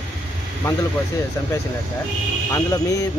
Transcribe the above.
మందులు పోసి చంపేసినారు సార్. అందులో మీ